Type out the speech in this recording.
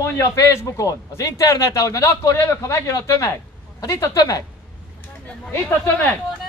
Mondja a Facebookon, az interneten, hogy majd akkor jövök, ha megjön a tömeg. Hát itt a tömeg! Itt a tömeg!